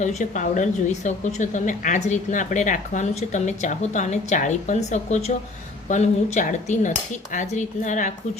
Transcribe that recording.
થયું છે પાવડર, જોઈ શકો છો તમે. આ જ રીતના આપણે રાખવાનું છે. તમે ચાહો તો આને ચાળી પણ શકો છો, પણ હું ચાળતી નથી, આ જ રીતના રાખું.